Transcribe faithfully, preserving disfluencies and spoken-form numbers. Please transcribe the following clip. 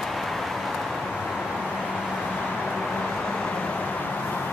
(no speech)